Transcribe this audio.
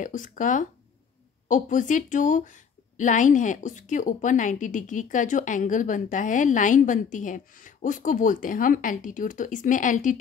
उसका ऑपोजिट जो लाइन है उसके ऊपर 90 डिग्री का जो एंगल बनता है, लाइन बनती है, उसको बोलते हैं हम एल्टीट्यूड। तो इसमें